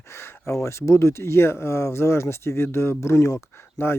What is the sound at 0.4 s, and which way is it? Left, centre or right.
Speech, left.